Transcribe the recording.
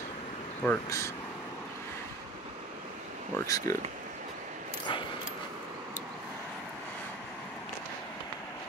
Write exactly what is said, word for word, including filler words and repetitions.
Works. Works good.